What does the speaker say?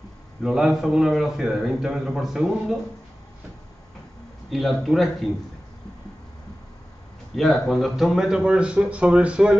Lo lanzo con una velocidad de 20 metros por segundo y la altura es 15. Y ahora, cuando está un metro sobre el suelo,